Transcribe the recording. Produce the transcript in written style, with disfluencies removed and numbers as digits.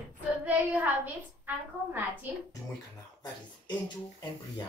So there you have it, Uncle Martin. Jumuika nao. That is Angel and Brian.